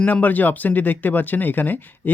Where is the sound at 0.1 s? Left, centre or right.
Left.